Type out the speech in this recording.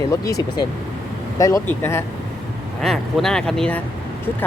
ลด 20%ได้ลดอีกนะฮะ โคน่าคันนี้นะฮะชุด